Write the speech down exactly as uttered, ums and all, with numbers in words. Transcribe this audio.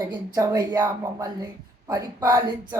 ఆరగించవయ్యా, మమ్మల్ని పరిపాలించ.